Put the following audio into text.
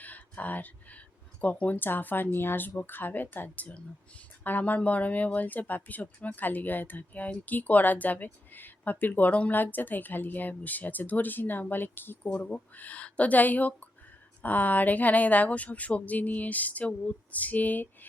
আর কখন চা ফা নিয়ে আসবো খাবে তার জন্য। আর আমার বড় মেয়ে বলছে বাপি সবসময় খালি গায়ে থাকে, আর কী করা যাবে, বাপির গরম লাগছে তাই খালি গায়ে বসে আছে, ধরিস না, বলে কি করব। তো যাই হোক, আর এখানে দেখো সব সবজি নিয়ে এসছে, উচ্ছে।